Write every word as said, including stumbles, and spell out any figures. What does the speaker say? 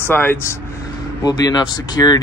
Sides will be enough security.